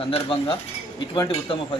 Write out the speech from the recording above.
సందర్భంగా ఇటువంటి ఉత్తమ.